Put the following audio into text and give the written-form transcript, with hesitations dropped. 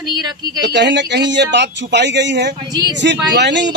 नहीं रखी गई। तो कहीं ना कहीं ये बात छुपाई गई है। जी, सिर्फ ज्वाइनिंग।